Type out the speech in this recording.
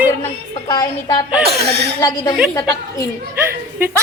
Ng pagkain ni tatay. Lagi daw tatakin.